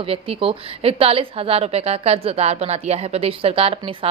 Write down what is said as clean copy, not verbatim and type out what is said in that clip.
व्यक्ति को 41,000 रुपए का कर्जदार बना दिया है। प्रदेश सरकार अपने।